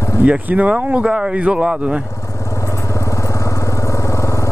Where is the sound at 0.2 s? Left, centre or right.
Right.